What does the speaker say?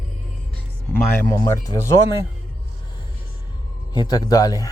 Маємо мертві зони і так далі.